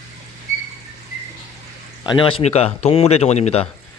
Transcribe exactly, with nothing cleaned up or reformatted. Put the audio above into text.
안녕하십니까. 동물의 정원입니다.